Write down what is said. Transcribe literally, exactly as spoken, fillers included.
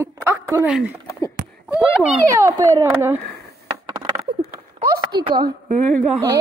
Kakkonen. Kuva video perhana. Koskiko? Hyvä.